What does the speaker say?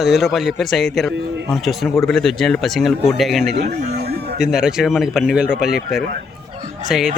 10,000 రూపాయలు చెప్పారు. సైజ్ అయితే మనం చూస్తున్న కోడిపిల్ల ఒరిజినల్ పసింగల్ కోడ్ డ్యాగ్ అండి ఇది. దీని ధర వచ్చేది మనకి 12,000 రూపాయలు చెప్పారు. సైజ్.